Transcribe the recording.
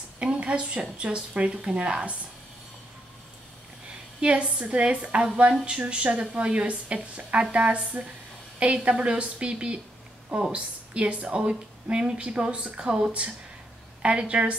Any question, just free to contact us. Yes, today I want to show for you it's Adidas AWBBOs. Yes, or many people called Adidas.